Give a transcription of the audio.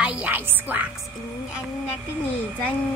Ai squawks.